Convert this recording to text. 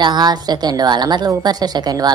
रहा सेकंड वाला, मतलब ऊपर से सेकंड वाला।